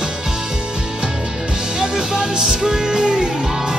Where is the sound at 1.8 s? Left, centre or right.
Right.